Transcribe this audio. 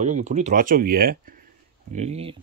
여기 불이 들어왔죠, 위에. 여기.